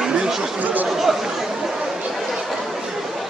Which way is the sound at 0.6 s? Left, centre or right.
Right.